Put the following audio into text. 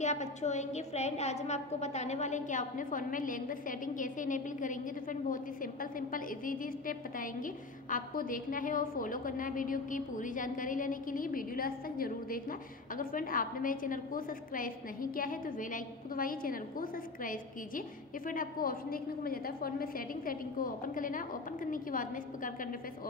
आप अच्छे होंगे। फ्रेंड, आज हम आपको बताने वाले हैं कि आप अपने फ़ोन में लैंग्वेज सेटिंग कैसे इनेबल करेंगे। तो फ्रेंड, बहुत ही simple simple easy easy step बताएंगे, आपको देखना है और फॉलो करना है। वीडियो की पूरी जानकारी लेने के लिए वीडियो लास्ट तक जरूर देखना। अगर फ्रेंड आपने मेरे चैनल को सब्सक्राइब नहीं किया है तो बेल आइकन को दबाइए, चैनल को सब्सक्राइब कीजिए। ये फ्रेंड आपको ऑप्शन देखने को मिल जाता है फ़ोन में सेटिंग को ओपन कर लेना। ओपन करने के बाद में इस प्रकार का इंटरफेस।